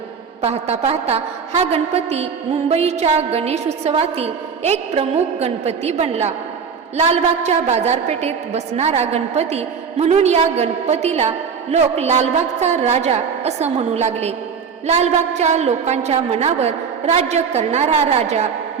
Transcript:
पाहता पाहता हा गणपती मुंबईच्या गणेश उत्सवातील एक प्रमुख गणपती बनला. लालबागच्या बाजारपेठेत बसणारा गणपती म्हणून या गणपतीला लोक लालबागचा राजा असं म्हणू लागले. लालबागच्या लोकांच्या मनावर राज्य करणारा राजा.